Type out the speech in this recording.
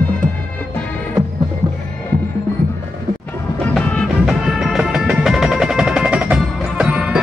(no speech)